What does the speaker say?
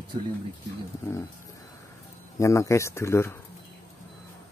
Juli mriki. Nyenengke sedulur.